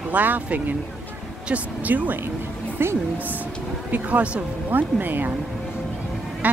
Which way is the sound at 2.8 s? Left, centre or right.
Right.